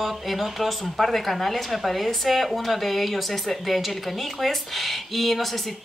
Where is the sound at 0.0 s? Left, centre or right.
Centre.